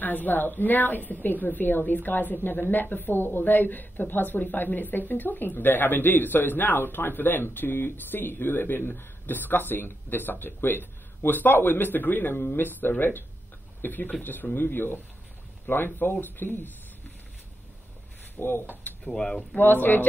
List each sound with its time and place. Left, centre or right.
0.0 s a woman's voice: left
18.4 s a woman's voice: left
19.0 s speech: centre
19.5 s a woman's voice: left